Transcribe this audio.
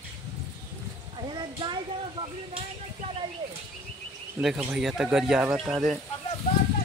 देखा भैया त गरियावता रे।